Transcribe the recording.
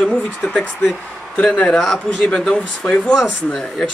Mówić te teksty trenera, a później będą swoje własne. Jak